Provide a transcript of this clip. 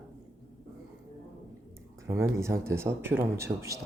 그러면 이 상태에서 fuel 한번 채워봅시다.